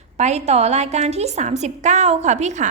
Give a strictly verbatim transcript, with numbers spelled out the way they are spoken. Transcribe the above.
ไปต่อรายการที่ สามสิบเก้า ค่ะพี่ขา